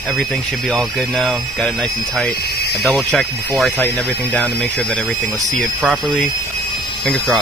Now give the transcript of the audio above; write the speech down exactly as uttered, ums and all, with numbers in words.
Everything should be all good now. Got it nice and tight. I double checked before I tightened everything down to make sure that everything was seated properly. Fingers crossed.